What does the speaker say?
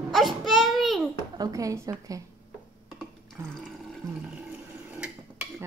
A spelling. Okay, it's okay. Ừ.